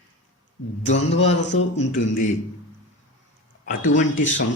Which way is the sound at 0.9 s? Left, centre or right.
Left.